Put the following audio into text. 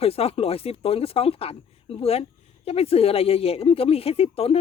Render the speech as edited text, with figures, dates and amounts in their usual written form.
100 200 10 ต้นก็2,000เพื่อนๆจะไปซื้ออะไรเยอะแยะมันก็มีแค่10 ต้น